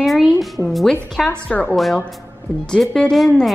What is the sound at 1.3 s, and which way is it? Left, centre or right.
A woman's voice, left.